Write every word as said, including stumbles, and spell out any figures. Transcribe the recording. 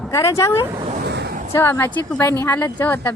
ઘરે જવું હે? જો આમાં ચીકુભાઈની હાલત જો તમે.